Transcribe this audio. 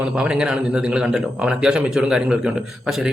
വന്നപ്പോൾ അവൻ എങ്ങനെയാണ് നിന്നത് നിങ്ങൾ കണ്ടല്ലോ. അവൻ അത്യാവശ്യം മെച്ചൂറും കാര്യങ്ങളൊക്കെ ഉണ്ട്. പക്ഷേ.